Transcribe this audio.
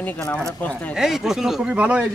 প্রশ্ন খুবই ভালো।